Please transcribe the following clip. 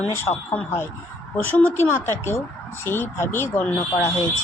সক্ষম হয়। বসুমতী মাতাকেও সেইভাবেই গণ্য করা হয়েছে।